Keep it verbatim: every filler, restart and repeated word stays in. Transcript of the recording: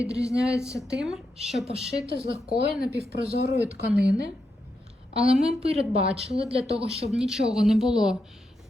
Відрізняється тим, що пошито з легкої напівпрозорої тканини, але ми передбачили для того, щоб нічого не було.